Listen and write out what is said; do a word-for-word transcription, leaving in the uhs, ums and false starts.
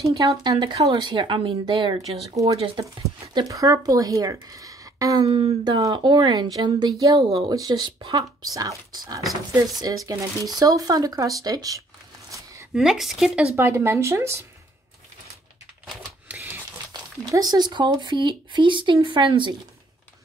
Count, and the colors here, I mean, they're just gorgeous. The, the purple here and the orange and the yellow, it just pops out. Uh, so this is gonna be so fun to cross stitch. Next kit is by Dimensions. This is called Fe- Feasting Frenzy.